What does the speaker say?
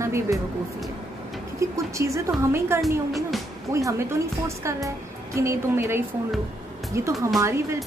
भी बेवकूफ़ी है, क्योंकि कुछ चीज़ें तो हमें ही करनी होंगी ना, कोई हमें तो नहीं फोर्स कर रहा है कि नहीं तुम मेरा ही फ़ोन लो, ये तो हमारी विल.